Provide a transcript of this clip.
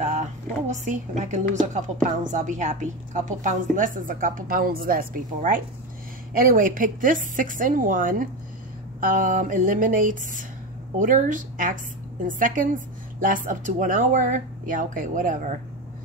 Well, we'll see if I can lose a couple pounds. I'll be happy. A couple pounds less is a couple pounds less, people, right? Anyway, pick this 6-in-1. Eliminates odors, acts in seconds, lasts up to 1 hour. Yeah, okay, whatever.